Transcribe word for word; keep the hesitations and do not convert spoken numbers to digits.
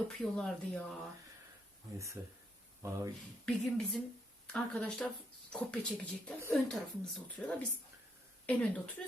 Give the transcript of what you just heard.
Yapıyorlardı ya. Neyse. Vallahi Bir gün bizim arkadaşlar kopya çekecekler. Ön tarafımızda oturuyorlar. Biz en önde oturuyoruz.